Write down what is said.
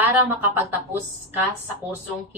Para makapagtapos ka sa kursong